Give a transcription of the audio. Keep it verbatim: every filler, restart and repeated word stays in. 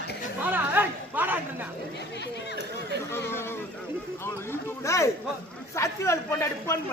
வாடா, ஏய், வாடான்றேன். டேய், சத்திவேல் பொண்டாட்டி போன்.